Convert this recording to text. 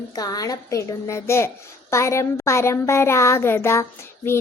കാണപ്പെടുന്നത്. പരമ്പരാഗത.